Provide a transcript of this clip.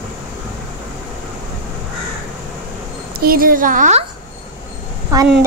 இதுதான் அந்த.